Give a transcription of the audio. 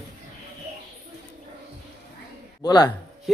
बोला.